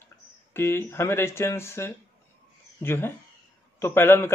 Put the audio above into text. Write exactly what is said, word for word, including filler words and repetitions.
कि हमें रेजिस्टेंस जो है तो पैरेलल में।